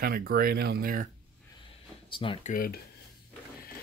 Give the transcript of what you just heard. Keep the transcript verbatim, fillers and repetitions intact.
Kind of gray down there. It's not good.